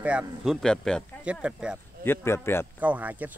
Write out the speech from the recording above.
8 088 788 788 9570